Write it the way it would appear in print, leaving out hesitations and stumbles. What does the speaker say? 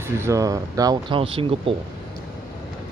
This is downtown Singapore.